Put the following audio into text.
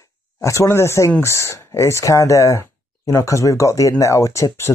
That's one of the things, it's kind of, you know, because we've got the internet, our tips.